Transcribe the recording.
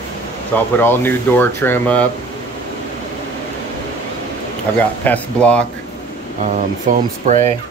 So I'll put all new door trim up. I've got Pestblock foam spray.